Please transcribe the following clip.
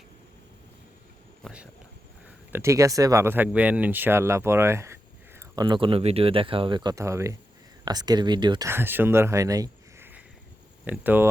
মাশাআল্লাহ। তো ঠিক আছে, ভালো থাকবেন, ইনশাআল্লাহ পরে অন্য কোনো ভিডিও দেখা হবে, কথা হবে। আজকের ভিডিওটা সুন্দর হয় নাই তো।